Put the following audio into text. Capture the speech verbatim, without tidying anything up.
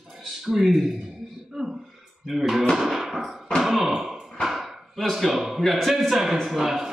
Squeeze. There we go. Come on. Let's go. We got ten seconds left.